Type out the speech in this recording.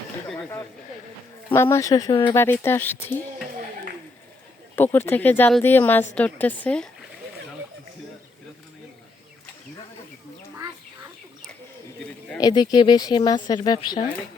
মামা শ্বশুরের বাড়িতে আসছি। পুকুর থেকে জাল দিয়ে মাছ ধরতেছে। এদিকে বেশি মাছের ব্যবসা।